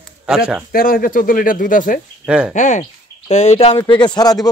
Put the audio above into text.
আচ্ছা, 13 থেকে 14 লিটার দুধ আছে। হ্যাঁ হ্যাঁ, তো এটা আমি প্যাকেজ ছাড়া দিব।